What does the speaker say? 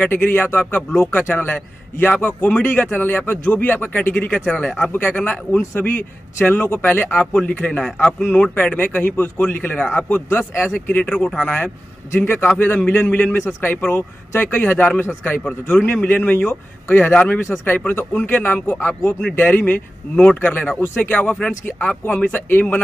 Category, या तो आपका ब्लॉग का चैनल है या आपका कॉमेडी का चैनल है, या फिर जो भी आपका कैटेगरी का चैनल है, आपको क्या करना है, उन सभी चैनलों को पहले आपको लिख लेना है। आपको नोटपैड में कहीं पर उसको लिख लेना है। आपको 10 ऐसे क्रिएटर को उठाना है जिनके काफ़ी ज़्यादा मिलियन मिलियन में सब्सक्राइबर हो, चाहे कई हज़ार में सब्सक्राइबर हो, जरूरी नहीं मिलियन में ही हो, कई हज़ार में भी सब्सक्राइबर हो, तो उनके नाम को आपको अपनी डायरी में नोट कर लेना। उससे क्या होगा फ्रेंड्स कि आपको हमेशा एम बना।